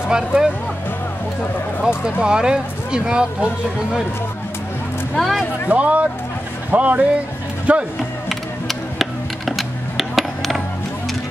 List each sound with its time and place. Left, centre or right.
0.1 s speech: centre
2.2 s speech: centre
5.1 s speech: centre
5.7 s speech: right
8.3 s mechanisms: centre
9.5 s music: centre